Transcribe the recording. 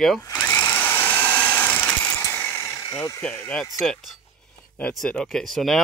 Go. Okay, that's it. That's it. Okay, so now.